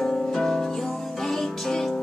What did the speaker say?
You'll make it.